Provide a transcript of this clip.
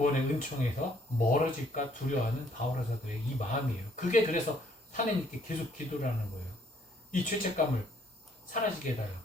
구원의 은총에서 멀어질까 두려워하는 바오로 사도의 이 마음이에요. 그게 그래서 하나님께 계속 기도를 하는 거예요. 이 죄책감을 사라지게 해달라.